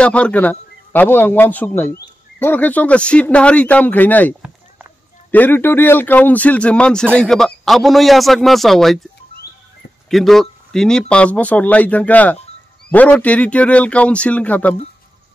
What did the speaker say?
Yaphar kana tabuk ang wansuknai borok khe chongkha seat nahari tam khainai territorial council je mansinai hingke ba abono yachakma chawai kintu tini 5 বছর lai thangkha boro territorial council wngkha tabuk.